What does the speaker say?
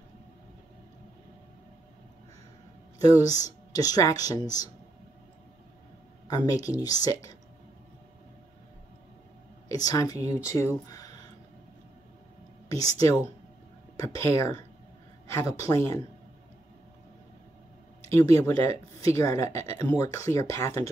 Those distractions are making you sick. It's time for you to be still, prepare, have a plan. And you'll be able to figure out a more clear path and